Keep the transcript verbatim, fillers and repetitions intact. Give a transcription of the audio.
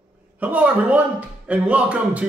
Hello, everyone, and welcome to